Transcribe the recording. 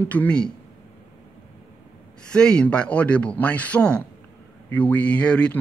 To me, saying by audible, "My son, you will inherit.